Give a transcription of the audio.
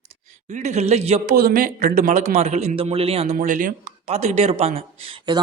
வீடுகளில் எப்போதுமே ரெண்டு மலக்குமார்கள் இந்த மூலையிலையும் அந்த மூலையிலையும் பார்த்துக்கிட்டே இருப்பாங்க.